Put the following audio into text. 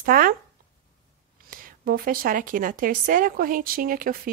Tá? Vou fechar aqui na terceira correntinha que eu fiz.